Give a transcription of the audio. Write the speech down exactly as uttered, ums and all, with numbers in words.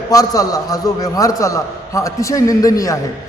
व्यापार चालला, हा जो व्यवहार चालला, हा अतिशय निंदनीय आहे.